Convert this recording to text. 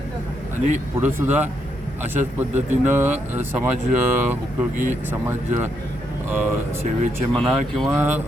आणि पुढंसुद्धा अशाच पद्धतीनं समाज उपयोगी, समाज सेवेचे म्हणा किंवा.